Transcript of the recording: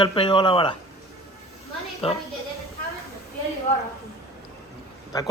અલ્પેશ ઓલા વાળા. તો? પહેલી વાર.